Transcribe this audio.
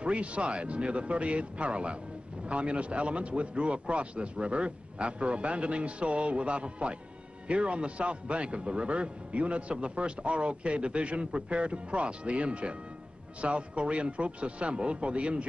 Three sides near the 38th parallel. Communist elements withdrew across this river after abandoning Seoul without a fight. Here on the south bank of the river, units of the 1st ROK Division prepare to cross the Imjin. South Korean troops assemble for the Imjin.